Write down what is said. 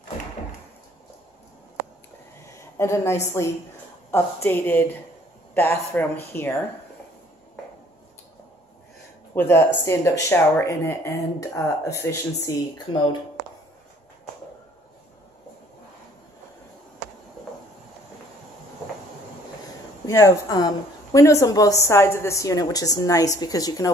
And a nicely updated bathroom here with a stand-up shower in it and efficiency commode. We have windows on both sides of this unit, which is nice because you can